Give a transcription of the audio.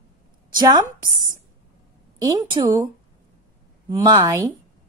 Jumps into my